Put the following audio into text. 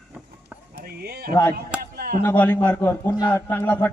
राज पुन्हा बॉलिंग मार्कवर, पुन्हा चांगला फटका.